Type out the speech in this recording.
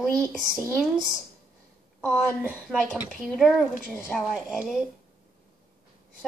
Delete scenes on my computer, which is how I edit.